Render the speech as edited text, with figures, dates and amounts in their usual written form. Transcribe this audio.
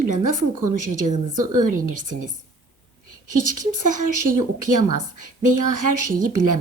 Nasıl konuşacağınızı öğrenirsiniz. Hiç kimse her şeyi okuyamaz veya her şeyi bilemez.